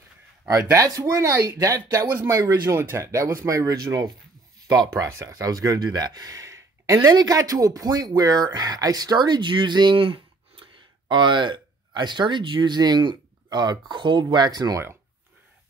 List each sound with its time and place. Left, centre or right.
0.7 s speech: right
5.0 s speech: right